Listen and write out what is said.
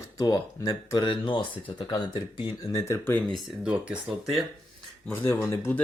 Хто не переносить отака нетерпимість до кислоти, можливо, не буде.